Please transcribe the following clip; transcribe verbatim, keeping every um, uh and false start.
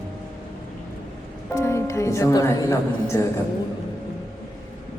ใช่ไทย ในช่วงเวลาที่เรากำลังเจอกับ